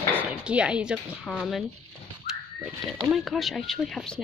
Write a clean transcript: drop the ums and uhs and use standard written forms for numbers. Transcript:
Like, yeah, he's a common right there. Oh my gosh, I actually have